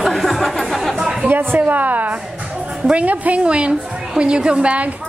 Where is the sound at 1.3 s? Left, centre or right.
Right.